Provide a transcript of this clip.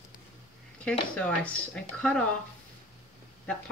Okay, so I cut off that part.